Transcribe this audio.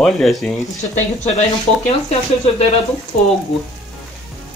Olha, gente. A gente tem que tirar ele um pouquinho assim a frigideira do fogo.